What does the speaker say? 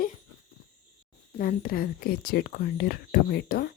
ನಂತರ ಅದಕ್ಕೆ ಹೆಚ್ಚಿಟ್ಕೊಂಡಿರೋ ಟೊಮೆಟೊ.